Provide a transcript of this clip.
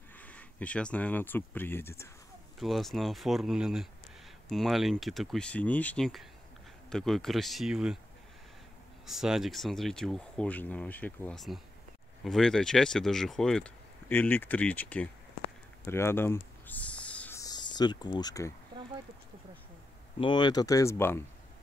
И сейчас, наверное, ЦУК приедет. Классно оформленный маленький такой синичник. Такой красивый садик, смотрите, ухоженный. Вообще классно. В этой части даже ходят электрички рядом с церквушкой. Трамвай только что прошел. Но это ТС-бан.